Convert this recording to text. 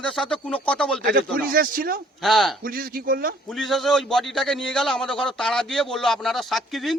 সাথে কোনো কথা বলতে দিত না। আচ্ছা, পুলিশ এসেছিল? হ্যাঁ। পুলিশ কি করলো? পুলিশ এসে ওই বডিটাকে নিয়ে গেল, আমাদের ঘরে তাড়া দিয়ে বললো আপনারা সাক্ষী দিন।